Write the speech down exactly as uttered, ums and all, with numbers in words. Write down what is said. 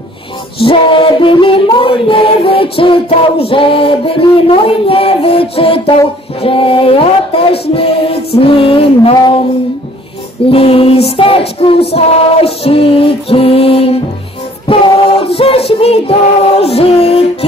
Żeby mi mój nie wyczytał, żeby mi mój nie wyczytał, że ja też nic nie mam. Listeczku z osiki, wpadłżeś mi do rzyki.